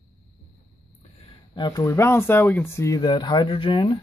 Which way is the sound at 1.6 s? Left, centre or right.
Centre.